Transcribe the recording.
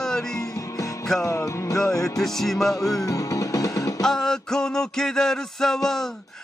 り考えてしまう。ああ、この気だるさは。